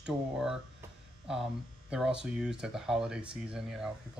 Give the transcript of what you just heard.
Store. They're also used at the holiday season. You know, people